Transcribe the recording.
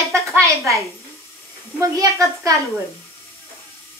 तर काय नाही, मग एकच कालवण.